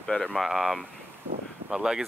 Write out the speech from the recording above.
Better. My leg is